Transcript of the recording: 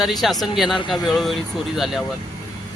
शासन घेणार का वेळोवेळी चोरी झाल्यावर?